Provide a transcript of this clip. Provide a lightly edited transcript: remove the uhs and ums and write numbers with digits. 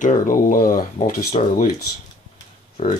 There, little Multistar Elites. Very